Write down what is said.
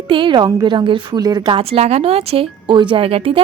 রং বেরঙের ফুলের গাছ লাগানো আছে, ওই জায়গাটি।